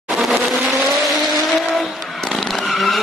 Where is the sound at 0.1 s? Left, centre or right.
Centre.